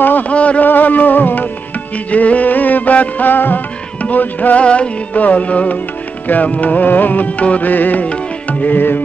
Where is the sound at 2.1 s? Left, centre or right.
Left.